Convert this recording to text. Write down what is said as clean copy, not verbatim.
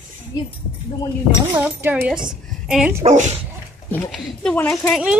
The one you know and love, Darius, and the one I'm currently